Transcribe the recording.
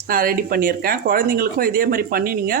நான் ரெடி பண்ணியிருக்கேன். குழந்தைங்களுக்கும் இதே மாதிரி பண்ணி நீங்கள்.